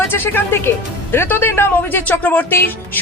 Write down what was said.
হয়েছে সেখান থেকে। ধৃতদের নাম অভিজিৎ চক্রবর্তী,